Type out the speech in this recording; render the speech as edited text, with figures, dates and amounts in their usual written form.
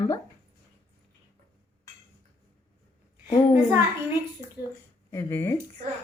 Oo. Mesela inek sütü. Evet.